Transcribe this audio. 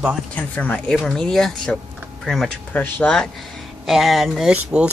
Button for my AverMedia, so pretty much push that, and this will